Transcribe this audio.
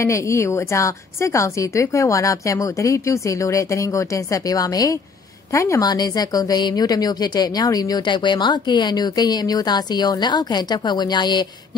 နဲ့ EAO အကြားစစ်ကောင်စီသွေးခွဲဝါဒဖြန့်မှုသတိပြုစေလိုတဲ့သတင်းကိုတင်ဆက်ပေးပါမယ်။ထိုင်းမြန်မာနယ်စပ်ကုန်သွယ်ရေးမြို့တစ်မြို့ဖြစ်တဲ့မြဝတီမြို့တိုက်ပွဲမှာ KNU ကရင်အမျိုးသားအစည်းအရုံးလက်အောက်ခံတပ်ဖွဲ့ဝင်များရဲ့